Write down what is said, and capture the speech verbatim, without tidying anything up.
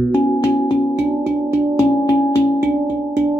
(no speech)